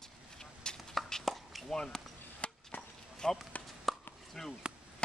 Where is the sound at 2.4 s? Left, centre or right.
Left.